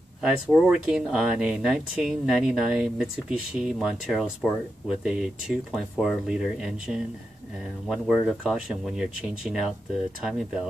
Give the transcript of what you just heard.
Hi, so we're working on a 1999 Mitsubishi Montero Sport with a 2.4 liter engine. And one word of caution when you're changing out the timing belt.